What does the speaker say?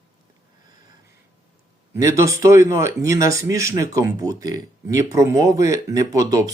Недостойно ні насмішником бути, ні промови неподобствувати.